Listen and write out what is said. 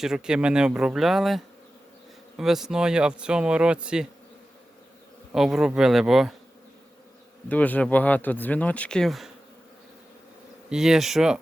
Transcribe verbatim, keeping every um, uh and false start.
Роки ми не обробляли весною, а в цьому році обробили, бо дуже багато дзвіночків є, що.